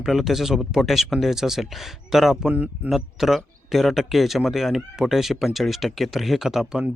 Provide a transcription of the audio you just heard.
आपल्याला त्याच्यासोबत पोटॅश पण द्यायचं असेल तर आपण नत्र 13% याच्यामध्ये आणि पोटॅश 45%, तर हे खत आपण.